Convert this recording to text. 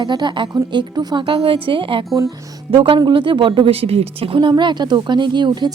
জায়গাটা এখন একটু ফাঁকা হয়েছে, এখন দোকানগুলোতে বড্ড বেশি ভিড় ছিল। এখন আমরা একটা দোকানে গিয়ে উঠেছি।